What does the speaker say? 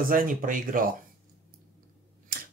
Казани проиграл.